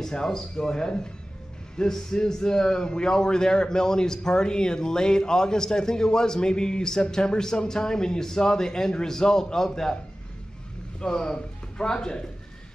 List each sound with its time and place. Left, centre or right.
0.0 s a man's voice: centre
11.0 s speech: centre